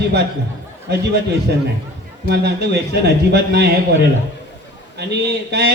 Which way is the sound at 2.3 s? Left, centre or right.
Right.